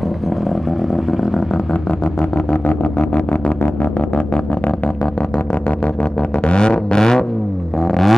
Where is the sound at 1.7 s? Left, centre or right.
Left; by 7.3 s centre.